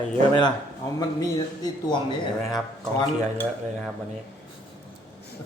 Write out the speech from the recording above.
เยอะไหมล่ะ เอามันมีที่ตวงนี่ เห็นไหมครับกองเชียร์เยอะเลยนะครับวันนี้